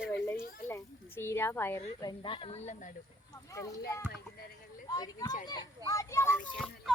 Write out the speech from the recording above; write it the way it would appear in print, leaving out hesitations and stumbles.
വെള്ളരി അല്ലേ, ചീര, പയറ്, വെണ്ട എല്ലാം നടും. എല്ലാവരും വൈകുന്നേരങ്ങളിൽ ഒരുമിച്ചാട്ടാ നനയ്ക്കാനും.